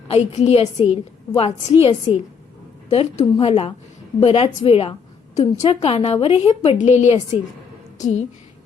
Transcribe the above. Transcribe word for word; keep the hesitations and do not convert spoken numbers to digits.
ऐकली असेल, वाचली असेल, तर तुम्हाला बराच वेळा तुमच्या कानावर हे पडलेले असेल की.